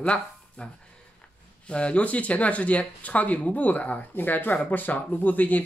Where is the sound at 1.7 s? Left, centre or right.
Left.